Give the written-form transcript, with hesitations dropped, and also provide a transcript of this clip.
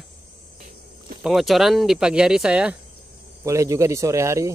Pengocoran di pagi hari saya, boleh juga di sore hari.